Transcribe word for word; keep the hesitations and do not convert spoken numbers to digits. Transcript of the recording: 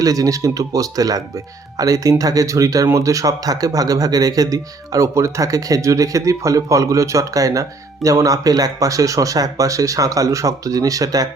জিনিস কিন্তু পচতে লাগবে। আর এই তিন থাকের ঝুড়িটার মধ্যে সব থাকে ভাগে ভাগে রেখে দিই, আর ওপরে থাকে খেজুর রেখে দিই, ফলে ফলগুলো চটকায় না। যেমন আপেল এক পাশে, শসা এক পাশে, শাঁক আলু শক্ত জিনিস সেটা এক।